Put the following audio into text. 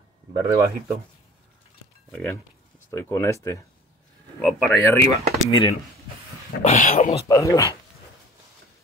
Verde bajito. Muy bien, estoy con este. Va para allá arriba. Miren. Vamos para arriba.